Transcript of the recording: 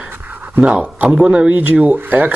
Now, I'm going to read you